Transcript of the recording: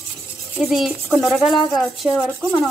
ఇది ఒక నురగలాగా వచ్చే వరకు మనం